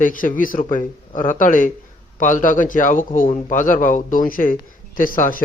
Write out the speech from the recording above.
ते 120 रुपये. रताळे 5 डागांची आवक होऊन बाजारभाव 200 ते 600.